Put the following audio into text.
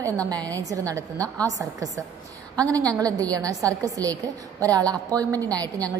എന്ന മാനേജർ നടത്തുന്ന ആ സർക്കസ്. അങ്ങനെ ഞങ്ങൾ എന്ത് ചെയ്യണം, സർക്കസിലേക്ക് ഒരാളെ അപ്പോയിൻമെൻറ്റിനായിട്ട് ഞങ്ങൾ.